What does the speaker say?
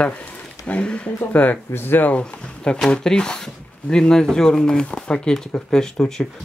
Так, взял такой вот рис длиннозерный в пакетиках 5 штучек.